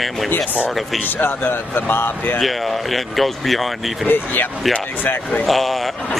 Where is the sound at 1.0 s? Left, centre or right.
Left.